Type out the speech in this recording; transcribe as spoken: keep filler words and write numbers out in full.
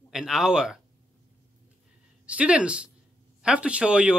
an hour. Students have to show your